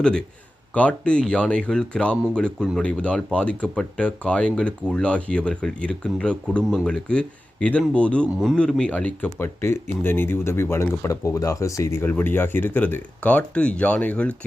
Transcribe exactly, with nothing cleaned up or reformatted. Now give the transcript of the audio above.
காட்டு யானைகள் கிராமங்களுக்குள் நுழைவதால் பாதிக்கப்பட்ட காயங்களுக்கு உள்ளாகியவர்கள் இருக்கின்ற குடும்பங்களுக்கு இதன்போது முன்னுரிமை அளிக்கப்பட்டு இந்த நிதியுதவி வழங்கப்பட போவதாக செய்திகள் வெளியாகி இருக்கிறது. காட்டு யானைகள்.